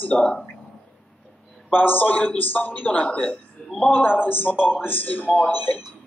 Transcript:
دارم و سایر دوستان می‌دونن که ما در حسابرسی مالی.